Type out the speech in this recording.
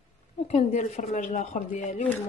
وكندير الفرماج الآخر ديالي.